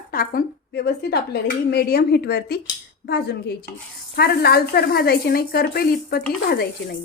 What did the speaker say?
टाकून व्यवस्थित आपल्याला ही मीडियम हीटवरती भाजून घ्यायची. फार लालसर भाजायची नाही, करपेल इतपत ही भाजायची नाही.